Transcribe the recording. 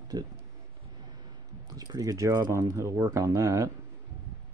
Does a pretty good job on, it'll work on that.